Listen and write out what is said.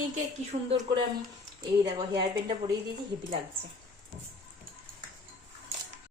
কি সুন্দর করে আমি এই দেখো হেয়ার ব্যান্ডটা পরিয়ে দিয়েছি, হেভি লাগছে।